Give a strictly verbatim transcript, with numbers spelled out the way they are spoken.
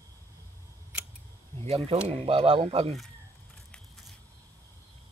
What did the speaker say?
Dâm xuống ba ba bốn phân.